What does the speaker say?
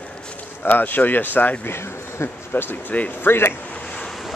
Show you a side view, especially today, it's freezing.